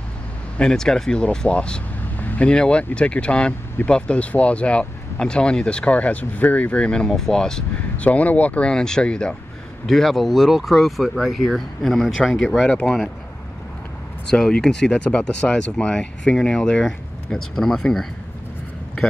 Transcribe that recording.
And it's got a few little flaws. And you know what? You take your time, you buff those flaws out. I'm telling you, this car has very, very minimal flaws. So I want to walk around and show you though. I do have a little crowfoot right here, and I'm going to try and get right up on it. So you can see that's about the size of my fingernail there. Got something on my finger.